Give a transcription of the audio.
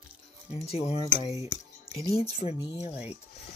Let me take one more bite. It needs, for me, like,